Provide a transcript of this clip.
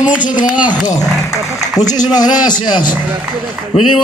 Mucho trabajo. Muchísimas gracias. Venimos.